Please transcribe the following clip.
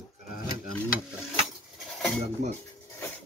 Kararag, amo, vlog mo.